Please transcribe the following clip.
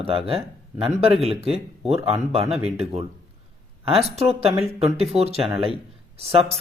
நண்பர்களுக்கு ஓர் அன்பான வேண்டுகோள். ஆஸ்ட்ரோ தமிழ் 24 சேனலை.